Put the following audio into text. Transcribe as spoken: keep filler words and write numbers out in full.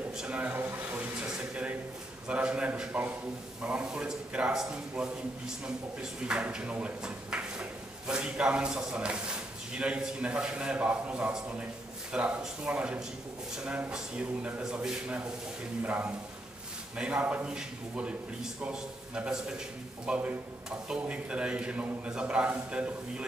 Opřeného o líce sekery, zaražené do špalku, melancholicky krásným kulatým písmem opisují naučenou lekci. Tvrdý kámen sasanek, sžírající nehašené vápno záclony, která usnula na žebříku opřeném o síru nebe zavěšeného v okenním rámu. Nejnápadnější důvody blízkost, nebezpečí, obavy a touhy, které ji ženou, nezabrání v této chvíli.